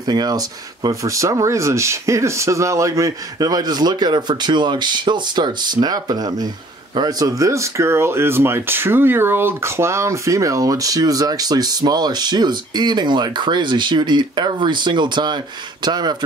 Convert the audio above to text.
Else. But for some reason, she just does not like me. And if I just look at her for too long, she'll start snapping at me. All right, so this girl is my 2-year-old clown female. And when she was actually smaller, she was eating like crazy. She would eat every single time, time after